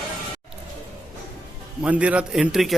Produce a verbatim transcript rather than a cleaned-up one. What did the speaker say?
मंदिरात एंट्री.